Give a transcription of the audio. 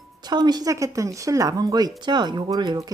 처음에 시작했던 실 남은 거 있죠? 요거를 이렇게.